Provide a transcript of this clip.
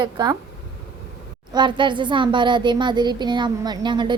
വെക്കാം. വറുത്തരച്ച സാമ്പാർ അതേമാതിരി പിന്നെ ഞങ്ങളുടെ.